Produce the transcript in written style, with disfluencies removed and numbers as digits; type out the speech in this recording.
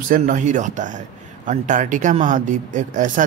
से नहीं रहता है। अंटार्कटिका महाद्वीप एक ऐसा।